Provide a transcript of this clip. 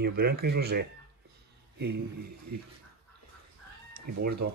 Vinho branco e rosé. E Bordeaux.